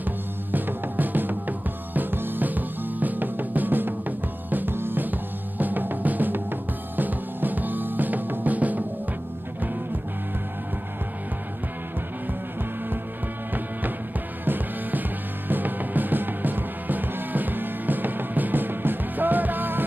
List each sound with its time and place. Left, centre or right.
0.0 s music: right
14.4 s music: right